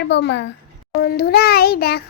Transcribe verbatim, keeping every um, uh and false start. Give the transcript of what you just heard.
বোমা। বন্ধুরা, এই দেখো।